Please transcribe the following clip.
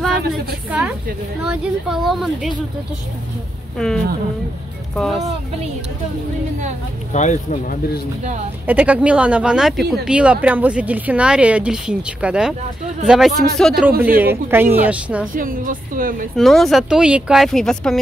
Два значка, но один поломан без вот этой штуки. Класс. Но, блин, это вот именно... Кайф на набережной. Да. Это как Милана в Анапе купила прям возле дельфинария дельфинчика, да? Да, тоже за 800 рублей, конечно. Чем его стоимость. Но зато ей кайф и воспоминания.